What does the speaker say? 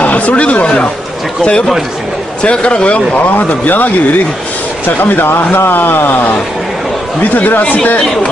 Solid 광. 자, 옆에 제가 까라고요? 아, 나 미안하게 왜 이렇게. 자, 깝니다. 하나. 밑에 내려왔을 때.